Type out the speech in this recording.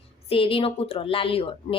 શેરીનો કૂતરો લાલિયો ને.